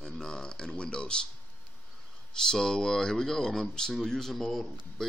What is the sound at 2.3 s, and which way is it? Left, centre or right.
Speech, centre.